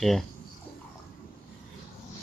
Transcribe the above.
છે.